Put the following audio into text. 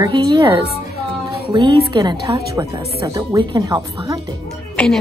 He is, please get in touch with us so that we can help find him. And